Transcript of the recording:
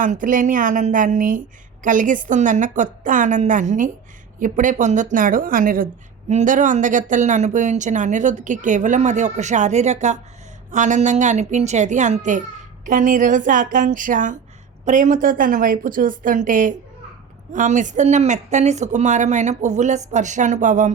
అంతులేని ఆనందాన్ని కలిగిస్తుందన్న కొత్త ఆనందాన్ని ఇప్పుడే పొందుతున్నాడు అనిరుద్. ఎందరో అందగత్తెలను అనుభవించిన అనిరుద్ధ్కి కేవలం అది ఒక శారీరక ఆనందంగా అనిపించేది అంతే. కానీ ఈరోజు ఆకాంక్ష ప్రేమతో తన వైపు చూస్తుంటే ఆమె ఇస్తున్న మెత్తని సుకుమారమైన పువ్వుల స్పర్శానుభవం.